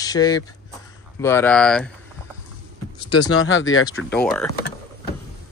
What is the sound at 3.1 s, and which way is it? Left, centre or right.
Speech, left.